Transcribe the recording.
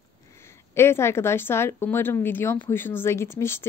Evet arkadaşlar, umarım videom hoşunuza gitmiştir.